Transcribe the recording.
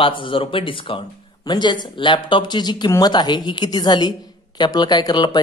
5,000 रुपये डिस्काउंट. म्हणजेच लॅपटॉपची जी किंमत आहे ही किती झाली की आपल्याला काय करायला पाहिजे?